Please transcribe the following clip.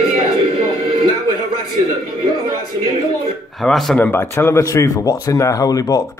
Now we're harassing them. We're not harassing them. Harassing them by telling the truth of what's in their holy book.